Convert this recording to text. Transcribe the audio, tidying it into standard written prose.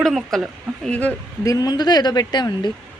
ముక్కలు. ఇగో దీని ముందుదో ఏదో పెట్టామండి.